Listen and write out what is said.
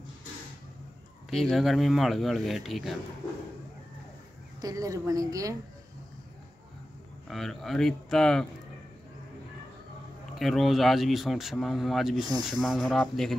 ठीक है, गर्मी में हलवे हलवे है, ठीक है। टेलर बन गए। और अरिता के रोज आज भी सूट सिमाऊँ हूँ, आज भी सूट सिमाऊँ हूँ। और आप देख।